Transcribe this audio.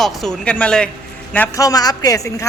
บอกศูนย์กันมาเลยนะครับเข้ามาอัปเกรดสินค้า